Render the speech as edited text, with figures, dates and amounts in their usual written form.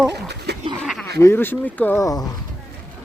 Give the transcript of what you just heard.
왜 이러십니까?